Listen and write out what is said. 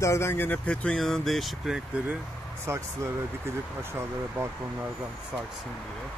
Gene petunyanın değişik renkleri saksılara dikilip aşağılara balkonlardan sarksın diye.